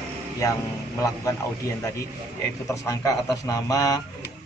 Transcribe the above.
Yang melakukan audien tadi, yaitu tersangka atas nama